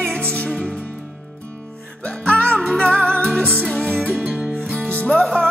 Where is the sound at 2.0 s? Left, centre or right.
Centre.